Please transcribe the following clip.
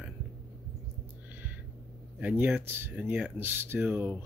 And yet, and yet, and still,